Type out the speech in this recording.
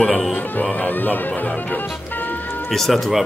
What I love about our jobs is that we have.